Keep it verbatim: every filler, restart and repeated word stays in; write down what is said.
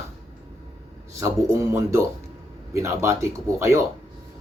Sa buong mundo. Binabati ko po kayo.